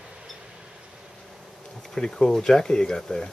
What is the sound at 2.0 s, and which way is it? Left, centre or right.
Speech, left.